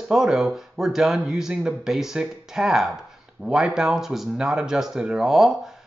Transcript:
Photo were done using the basic tab. White balance was not adjusted at all.